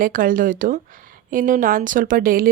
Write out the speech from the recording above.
ಕಳೆದೋಯ್ತು. ಇನ್ನು ನಾನು ಸ್ವಲ್ಪ ಡೈಲಿ.